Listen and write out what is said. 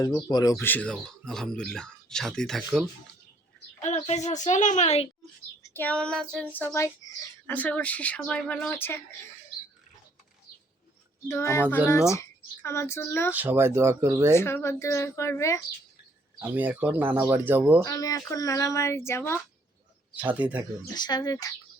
আসবো, পরে অফিসে যাব। আলহামদুলিল্লাহ, সাথেই থাকুন। আল্লাহ হাফেজ, আসসালামু আলাইকুম। কেমন আছেন সবাই? আশা করছি সবাই ভালো আছে। দোয়া আমার জন্য। ভালো আছে। আমার জন্য সবাই দোয়া করবেন। সবাই দোয়া করবে। আমি এখন নানা বাড়ি যাব। আমি এখন নানা বাড়ি যাব। সাথেই থাকুন। সাথে থাকুন।